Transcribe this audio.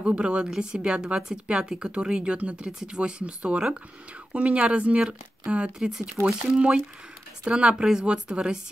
Выбрала для себя 25-й, который идет на 38-40. У меня размер 38 мой. Страна производства Россия.